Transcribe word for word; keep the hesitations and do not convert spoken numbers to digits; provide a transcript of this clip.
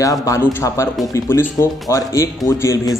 बालू छापर OP police को और एक को जेल भेज।